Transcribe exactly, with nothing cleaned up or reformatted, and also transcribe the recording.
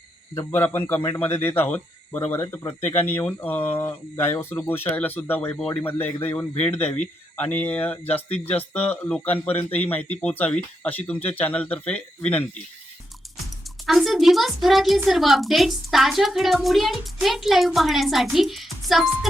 Number आपण कमेंटमध्ये देत आहोत, बरोबर आहे. तर प्रत्येकाने येऊन अं, गायवासरू गोशाळेला सुद्धा वैभववाडीमधल्या एकदा येऊन भेट द्यावी आणि अं, जास्तीत जास्त लोकांपर्यंत ही माहिती पोहोचावी अशी तुमच्या चॅनलतर्फे विनंती. आमचे दिवसभरातले सर्व अपडेट्स, ताज्या घडामोडी आणि थेट लाईव्ह पाहण्यासाठी सबस्क्राईब.